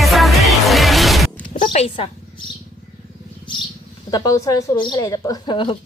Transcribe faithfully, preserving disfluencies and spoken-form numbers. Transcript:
आता पैसा. आता पावसाळा सुरू झालाय, तर.